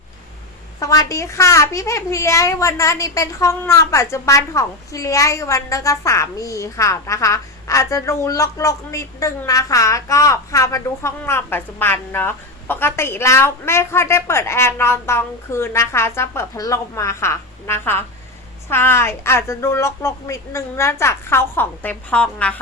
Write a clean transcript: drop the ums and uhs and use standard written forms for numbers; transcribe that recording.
สวัสดีค่ะ พี่เพชรพิเลียวันนี้เป็นห้องนอนปัจจุบันของพี่เลียวันเนอร์กับสามีค่ะนะคะ อาจจะดูลกๆนิดนึงนะคะ ก็พามาดูห้องนอนปัจจุบันเนาะปกติแล้วไม่ค่อยได้เปิดแอร์นอนตอนคืนนะคะ จะเปิดพัดลมมาค่ะนะคะ ใช่ อาจจะดูรกๆนิดนึงเนื่องจากข้าวของเต็มห้องนะคะ